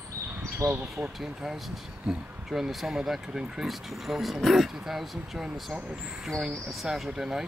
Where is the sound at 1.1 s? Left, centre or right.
Centre.